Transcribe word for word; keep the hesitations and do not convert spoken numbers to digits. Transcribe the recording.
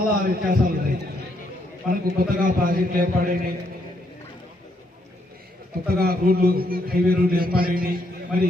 చాలా వ్యత్యాసాలు ఉన్నాయి. మనకు కొత్తగా ప్రాజెక్టులు ఏర్పాటైనాయి, కొత్తగా రోడ్లు, హైవే రోడ్లు ఏర్పాటైనాయి. మరి.